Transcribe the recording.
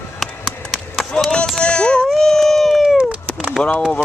Браво,